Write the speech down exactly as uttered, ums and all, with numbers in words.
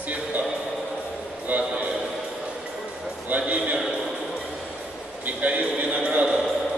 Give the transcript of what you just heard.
Сеха, Латвия. Владимир Михаил Виноградов.